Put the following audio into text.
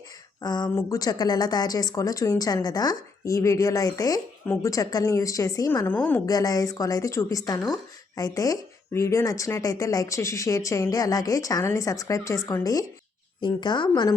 ముగ్గు చెక్కలు ఎలా తయారు చేసుకోవాలో చూపించాను కదా. ఈ వీడియోలో అయితే ముగ్గు చెక్కల్ని యూస్ చేసి మనము ముగ్గు ఎలా వేసుకోవాలో అయితే చూపిస్తాను. అయితే వీడియో నచ్చినట్టయితే లైక్ చేసి షేర్ చేయండి. అలాగే ఛానల్ని సబ్స్క్రైబ్ చేసుకోండి. ఇంకా మనం.